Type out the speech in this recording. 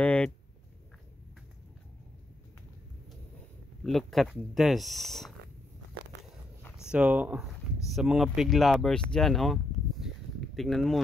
Look at this. So, sa mga pig lovers dyan, oh. Tingnan mo.